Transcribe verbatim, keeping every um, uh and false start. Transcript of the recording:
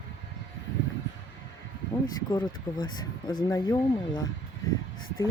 Ось коротко вас ознайомила з тим.